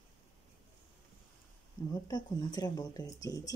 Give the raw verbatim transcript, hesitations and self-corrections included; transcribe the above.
Вот так у нас работают дети.